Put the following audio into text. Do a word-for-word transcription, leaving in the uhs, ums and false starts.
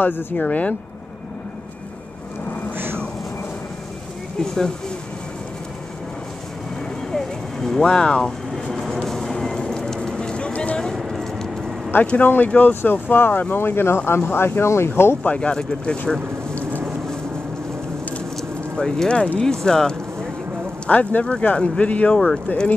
Is here, man. He's so wow. I can only go so far. I'm only gonna. I'm. I can only hope I got a good picture. But yeah, he's. Uh, I've never gotten video or any.